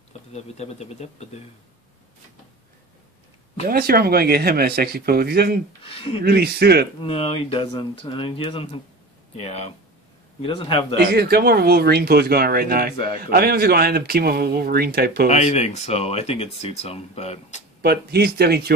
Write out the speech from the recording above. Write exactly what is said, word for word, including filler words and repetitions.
I'm not sure I'm going to get him in a sexy pose. He doesn't really suit it. No, he doesn't. I mean, he doesn't. Yeah. He doesn't have that. He's got more of a Wolverine pose going on right now. Exactly. I think I'm just going to end up keeping with a Wolverine type pose. I think so. I think it suits him, but... But he's definitely too